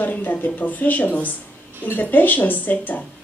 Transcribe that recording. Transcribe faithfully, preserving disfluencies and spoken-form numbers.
That the professionals in the pension sector.